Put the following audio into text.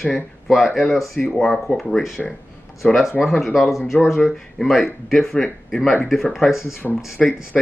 For our LLC or our corporation. So that's $100 in Georgia. It might be different prices from state to state.